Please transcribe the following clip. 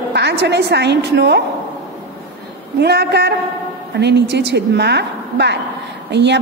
5 અને 60નો ગુણાકાર અને નીચે છેદમાં 12. અહીંયા.